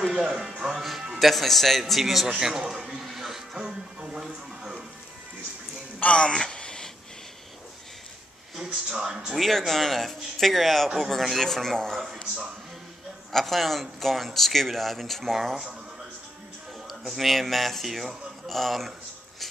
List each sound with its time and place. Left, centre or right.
0.1 s speech: centre
0.7 s speech: centre
2.4 s a sound: centre
3.6 s music: right
4.2 s a sound: centre
6.0 s a sound: left
8.6 s speech: centre
9.4 s speech: centre
13.3 s speech: centre
17.0 s speech: centre